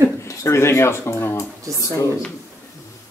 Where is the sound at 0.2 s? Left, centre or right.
Left.